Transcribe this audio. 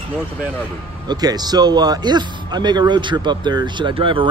North of Ann Arbor. Okay, so if I make a road trip up there, should I drive a